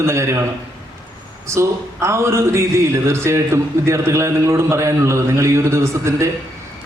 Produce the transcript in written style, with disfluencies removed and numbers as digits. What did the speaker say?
കാര്യമാണ്. സോ ആ ഒരു രീതിയിൽ തീർച്ചയായിട്ടും വിദ്യാർത്ഥികളെ നിങ്ങളോടും പറയാനുള്ളത്, നിങ്ങൾ ഈ ഒരു ദിവസത്തിന്റെ